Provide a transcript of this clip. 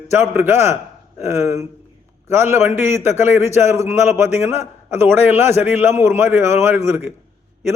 சாப்பிட்ருக்கா. காலைல வண்டி தக்கலை ரீச் ஆகிறதுக்கு முன்னால் பார்த்தீங்கன்னா அந்த உடையெல்லாம் சரியில்லாமல் ஒரு மாதிரி இருந்திருக்கு.